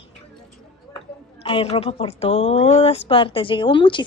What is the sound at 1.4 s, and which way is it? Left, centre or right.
A woman's voice, centre.